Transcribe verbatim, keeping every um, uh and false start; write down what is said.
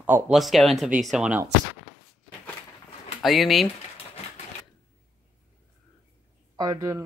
Oh, let's go interview someone else. Are you mean? I didn't.